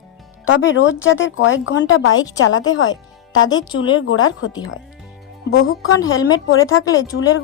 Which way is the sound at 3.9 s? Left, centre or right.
Left.